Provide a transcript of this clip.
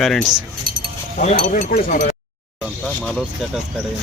Parents. ಅಂತ Malur skaters ಕಡೆಯಿಂದ.